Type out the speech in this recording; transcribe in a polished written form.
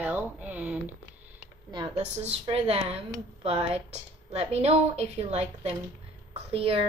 And now this is for them, but let me know if you like them clear.